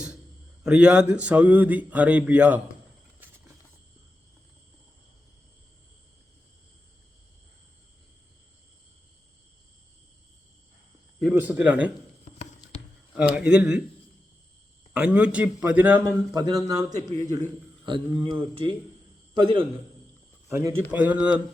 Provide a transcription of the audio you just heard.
Riyadh, Saudi Arabia. ഈ പുസ്തകത്തിലാണ്. ഇതിൽ 511-ാമത്തെ പേജിൽ 511.